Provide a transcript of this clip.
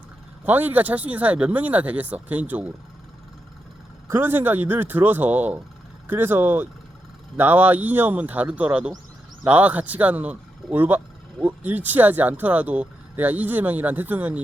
광일이가 할 수 있는 사람이 몇 명이나 되겠어, 개인적으로. 그런 생각이 늘 들어서, 그래서 나와 이념은 다르더라도 나와 같이 가는 일치하지 않더라도 내가 이재명이란 대통령님.